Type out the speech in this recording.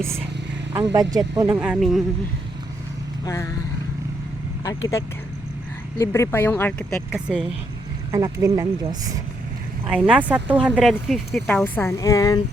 Ang budget po ng aming architect, libre pa yung architect kasi anak din ng Diyos, ay nasa 250,000 and